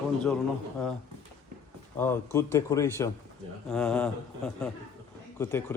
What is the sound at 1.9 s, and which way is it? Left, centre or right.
A man's voice, centre.